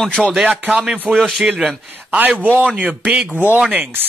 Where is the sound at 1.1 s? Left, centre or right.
Centre.